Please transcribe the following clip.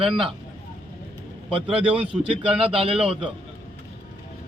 यांना पत्र देऊन सूचित करण्यात आलेलं होतं.